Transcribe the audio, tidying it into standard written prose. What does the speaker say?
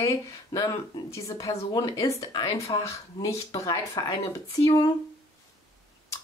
Ne, diese Person ist einfach nicht bereit für eine Beziehung.